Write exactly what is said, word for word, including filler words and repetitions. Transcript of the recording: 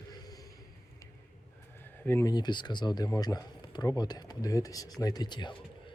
Він мені підсказав, де можна попробувати, подивитися, знайти тягло.